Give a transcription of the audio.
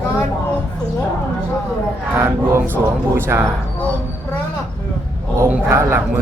การบวงสรวงบูชา การบวงสรวงบูชา องค์พระหลักเมือง องค์พระหลักเมือง